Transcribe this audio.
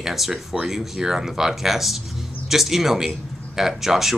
Answer it for you here on the vodcast. Just email me at